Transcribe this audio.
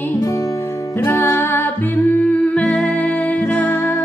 Rabim.